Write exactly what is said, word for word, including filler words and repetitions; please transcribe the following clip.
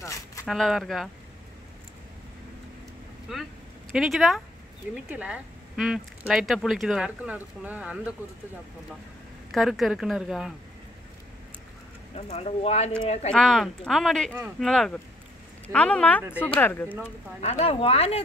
நல்லா தான் இருக்கா? ம். இனிக்குதா? இனிக்கல. ம், லைட்டாக புளிக்குதோ? நறுக்கு நறுக்குன்னு அந்த குருத்து சாப்பிடலாம். கருக்கு கருக்குன்னு இருக்கா? ஆ ஆமாடி, நல்லா இருக்கு. ஆமாம்மா, சூப்பராக இருக்கு. அதான்.